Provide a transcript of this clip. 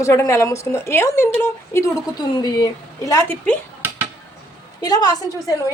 చూడండి ఎలా మూసుకుందో. ఏముంది ఇందులో? ఇది ఉడుకుతుంది. ఇలా తిప్పి ఇలా వాసన చూసాను.